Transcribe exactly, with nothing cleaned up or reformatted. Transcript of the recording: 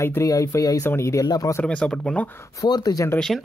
I three, i five, i seven இது எல்லா ப்ராசருமே support பண்ணும். Fourth generation.